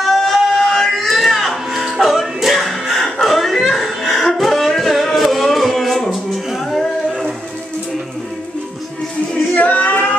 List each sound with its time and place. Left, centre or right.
0.0 s a sound: centre
6.6 s music: centre
9.5 s music: left